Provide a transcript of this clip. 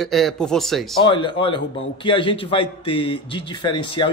por vocês? Olha, Rubão, o que a gente vai ter de diferencial